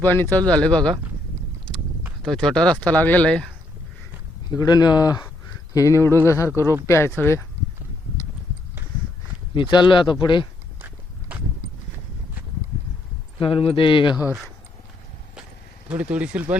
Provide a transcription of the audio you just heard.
पाणी चालू झालं आहे बघा. आता छोटा रस्ता लागलेला आहे इकडून. हे निवडुंगासारखं रोपटे आहेत सगळे. मी चाललो आहे आता पुढे. नर्मदे हर. थोडी थोडी शिल्पा.